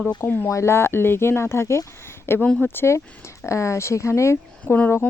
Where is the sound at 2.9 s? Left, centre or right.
Left.